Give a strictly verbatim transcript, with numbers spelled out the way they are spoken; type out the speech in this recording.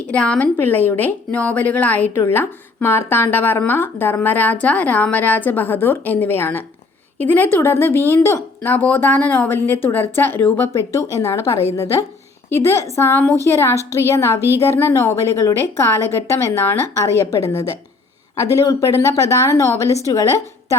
രാമൻ പിള്ളയുടെ നോവലുകളായിട്ടുള്ള മാർത്താണ്ഡവർമ്മ, ധർമ്മരാജ, രാമരാജ ബഹദൂർ എന്നിവയാണ്. ഇതിനെ തുടർന്ന് വീണ്ടും നവോത്ഥാന നോവലിന്റെ തുടർച്ച രൂപപ്പെട്ടു എന്നാണ് പറയുന്നത്. ഇത് സാമൂഹ്യ രാഷ്ട്രീയ നവീകരണ നോവലുകളുടെ കാലഘട്ടം എന്നാണ് അറിയപ്പെടുന്നത്. അതിൽ ഉൾപ്പെടുന്ന പ്രധാന നോവലിസ്റ്റുകൾ.